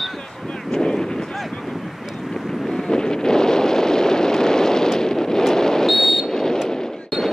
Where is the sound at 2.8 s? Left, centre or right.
Left.